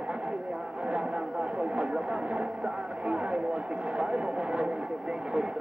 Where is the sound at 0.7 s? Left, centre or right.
Right.